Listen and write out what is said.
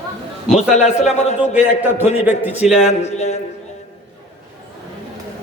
মুসা আলাইহিস সালামের যুগে একটা ধনী ব্যক্তি ছিলেন।